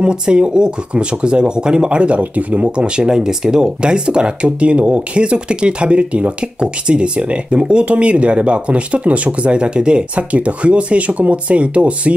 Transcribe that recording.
物繊維を多く含む食材は他にもあるだろうっていうふうに思うかもしれないんですけど、大豆とからっきょうっていうのを継続的に食べるっていうのは結構きついですよね。でもオートミールであれば、この一つの食材だけで、さっき言った不溶性食物繊維と水